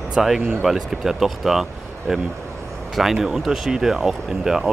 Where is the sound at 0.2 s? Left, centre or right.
Centre.